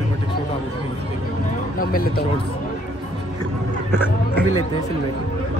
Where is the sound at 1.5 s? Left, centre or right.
Left.